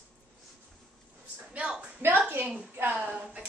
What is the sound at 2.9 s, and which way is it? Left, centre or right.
Speech, right.